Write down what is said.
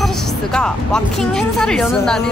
카타르시스가 waacking 행사를 여는 날이.